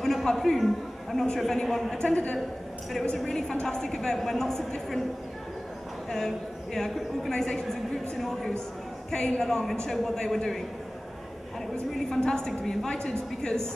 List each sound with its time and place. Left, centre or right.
0.0 s a woman's voice: centre
2.0 s a woman's voice: left
2.9 s a woman's voice: centre
6.0 s a man's voice: centre
11.9 s a woman's voice: centre